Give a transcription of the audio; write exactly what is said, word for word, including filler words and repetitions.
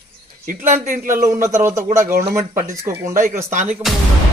ఇట్లాంటి ఇంట్లలో ఉన్న తర్వాత కూడా గవర్నమెంట్ పట్టించుకోకుండా ఇక్కడ స్థానికంగా ఉన్న.